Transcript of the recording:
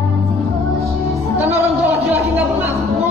Karena orang tua laki-laki nggak pernah.